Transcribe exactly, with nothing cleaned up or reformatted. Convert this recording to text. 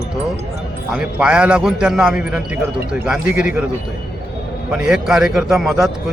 होतो. आम्ही पाया लागून त्यांना आम्ही विनंती करत होतोय, गांधीगिरी करत होतोय, पण एक कार्यकर्ता मधात.